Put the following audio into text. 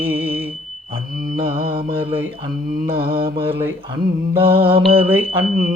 Annamalai Annamalai Annamalai.